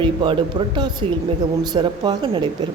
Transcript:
வழிபாடு புரட்டாசியில் மிகவும் சிறப்பாக நடைபெறும்.